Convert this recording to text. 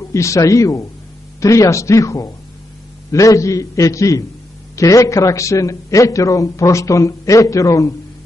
Ισαΐου 3 στίχο λέγει εκεί: και έκραξεν έτερον προς τον έτερον.